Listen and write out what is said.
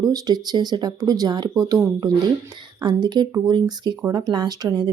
Stitch చేసేటప్పుడు జారిపోతూ ఉంటుంది. అందుకే 2 రింగ్స్కి కూడా ప్లాస్టర్ అనేది.